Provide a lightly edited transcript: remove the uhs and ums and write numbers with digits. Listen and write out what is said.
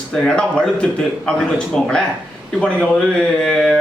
இடம் வழுத்துட்டு அப்படின்னு வச்சுக்கோங்களேன். இப்போ நீங்கள் ஒரு